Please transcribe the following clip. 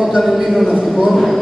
Των Ελλήνων ναυτικών.